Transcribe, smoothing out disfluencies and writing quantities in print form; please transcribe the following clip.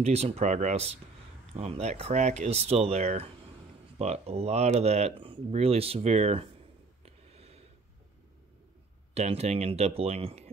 Decent progress. That crack is still there, but a lot of that really severe denting and dimpling